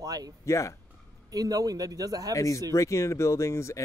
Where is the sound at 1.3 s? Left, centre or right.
Right.